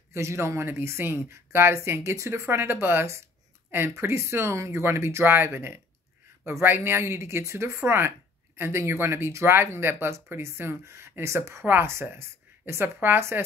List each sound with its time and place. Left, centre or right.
0.1 s speech: right